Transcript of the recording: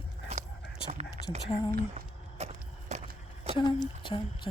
참, 참, 참. 참, 참, 참.